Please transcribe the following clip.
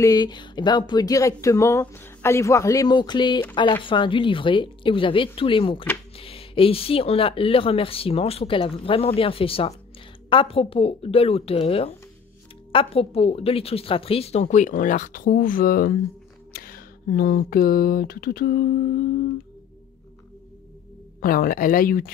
Et ben, on peut directement aller voir les mots-clés à la fin du livret et vous avez tous les mots-clés. Et ici, on a le remerciement. Je trouve qu'elle a vraiment bien fait ça. À propos de l'auteur, à propos de l'illustratrice. Donc oui, on la retrouve. Tout. Voilà, elle a YouTube.